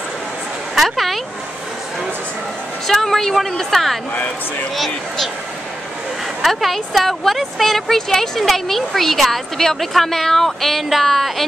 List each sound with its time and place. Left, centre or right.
0.7 s speech: centre
2.9 s a woman's voice: centre
4.1 s speech: left
4.7 s a woman's voice: centre
6.4 s a woman's voice: centre